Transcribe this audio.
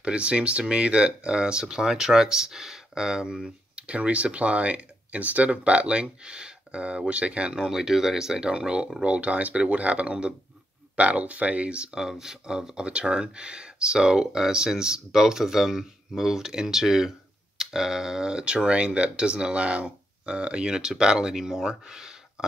But it seems to me that supply trucks can resupply instead of battling, which they can't normally do, that is, they don't roll dice, but it would happen on the battle phase of a turn. So since both of them moved into terrain that doesn't allow a unit to battle anymore,